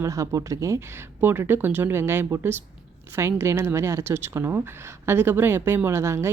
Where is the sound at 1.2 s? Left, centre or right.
Right.